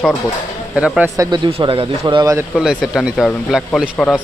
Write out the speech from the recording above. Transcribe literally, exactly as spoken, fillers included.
শরবত, এটা প্রাইস থাকবে দুশো টাকা। দুশো টাকা বাজেট করলে এই সেটটা নিতে পারবেন। ব্ল্যাক পলিশ করা।